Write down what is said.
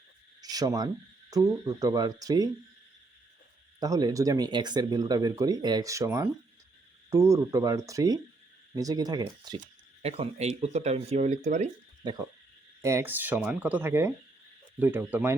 সমান 2 √3। তাহলে যদি আমি এক্স এর ভ্যালুটা বের করি, এক্স সমান 2 √3, নিচে কি থাকে? থ্রি। এখন এই উত্তরটা আমি কীভাবে লিখতে পারি? দেখো, এক্স সমান কত থাকে? দুইটা উত্তর।